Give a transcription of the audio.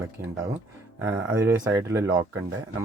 ഉണ്ടാവും. അതൊരു സൈഡിൽ ലോക്കുണ്ട്.